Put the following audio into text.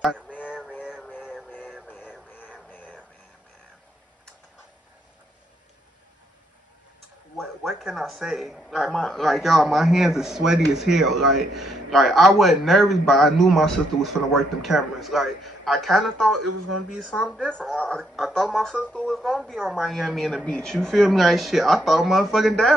Man. What can I say? Like y'all, my hands are sweaty as hell. Like I wasn't nervous, but I knew my sister was finna work them cameras. Like, I kind of thought it was gonna be something different. I thought my sister was gonna be on Miami and the beach. You feel me? Like shit, I thought motherfucking dad